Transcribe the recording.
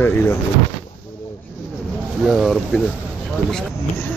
اله الا الله وحده لا شريك له. يا ربنا.